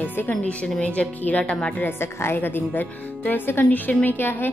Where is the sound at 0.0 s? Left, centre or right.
Left.